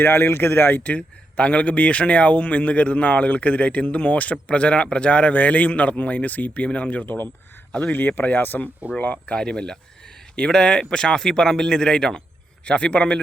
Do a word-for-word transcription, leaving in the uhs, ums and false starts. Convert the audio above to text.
എതിരാളികൾക്കെതിരായിട്ട്, തങ്ങൾക്ക് ഭീഷണിയാവും എന്ന് കരുതുന്ന ആളുകൾക്കെതിരായിട്ട് എന്ത് മോശ പ്രചാര പ്രചാര വേലയും നടത്തുന്നതിന് സി പി എമ്മിനെ സംബന്ധിച്ചിടത്തോളം അത് വലിയ പ്രയാസം ഉള്ള കാര്യമല്ല. ഇവിടെ ഇപ്പോൾ ഷാഫി പറമ്പിലിനെതിരായിട്ടാണ്. ഷാഫി പറമ്പിൽ.